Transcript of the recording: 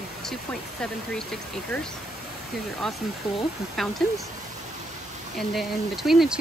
2.736 acres. Here's your awesome pool with fountains. And then between the two